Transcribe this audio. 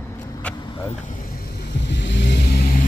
No.